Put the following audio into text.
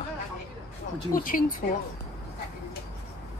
不清楚。